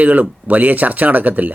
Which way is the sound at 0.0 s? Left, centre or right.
Right.